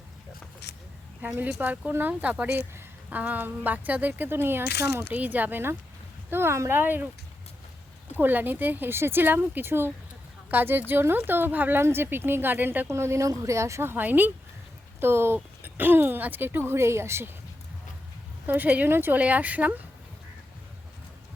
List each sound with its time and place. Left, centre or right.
1.2 s a woman's voice: right
5.0 s a woman's voice: centre
8.1 s a woman's voice: right
12.9 s speech: right
13.9 s a woman's voice: right
18.4 s a woman's voice: right